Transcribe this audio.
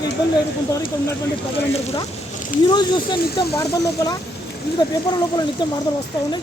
ఇబ్బందులు ఎదుర్కొంటారు ఇక్కడ ఉన్నటువంటి ప్రజలందరూ కూడా. ఈ రోజు చూస్తే నిత్యం వార్తల లోపల, వివిధ పేపర్ల లోపల నిత్యం వార్తలు వస్తూ ఉన్నాయి.